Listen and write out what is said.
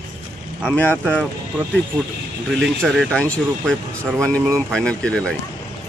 आम्ही आता प्रति फूट ड्रिलिंगचा रेट 80 रुपये सर्वांनी मिळून फायनल केलेला आहे.